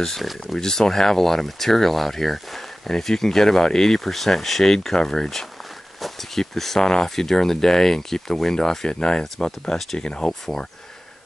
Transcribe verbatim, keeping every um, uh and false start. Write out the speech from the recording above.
We just don't have a lot of material out here. And if you can get about eighty percent shade coverage to keep the sun off you during the day and keep the wind off you at night, that's about the best you can hope for.